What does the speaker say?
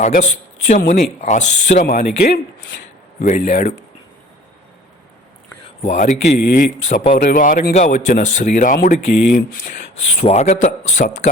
అగస్త్యముని ఆశ్రమానికి వెళ్ళాడు. వారికి సపరివారంగా వచ్చిన శ్రీరాముడికి స్వాగత.